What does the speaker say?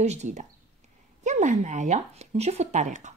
جديدة. يلا معايا نشوفوا الطريقة.